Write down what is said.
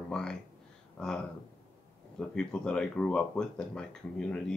The people that I grew up with and my community.